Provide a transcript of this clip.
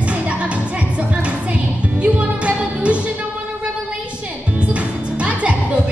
Say that I'm intense or I'm insane. You want a revolution, I want a revelation. So listen to my declaration.